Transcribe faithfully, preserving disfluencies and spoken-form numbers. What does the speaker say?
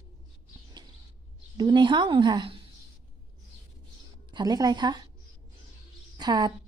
ดูในห้องค่ะ ขาดเลขอะไรคะ ขาด